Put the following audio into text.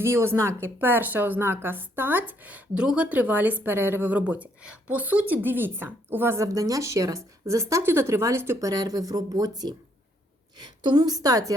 Дві ознаки. Перша ознака – стать, друга – тривалість перерви в роботі. По суті, дивіться, у вас завдання ще раз за статтю та тривалістю перерви в роботі. Тому в статі.